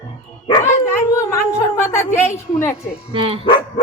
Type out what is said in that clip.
মাংসর কথা যেই শুনেছে। হ্যাঁ।